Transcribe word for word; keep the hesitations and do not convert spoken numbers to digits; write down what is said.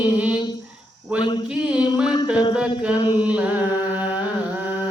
ವಂಕಿ ಮಠದ ಕಲ್ಲ.